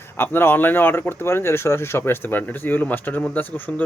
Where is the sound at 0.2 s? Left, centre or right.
Left.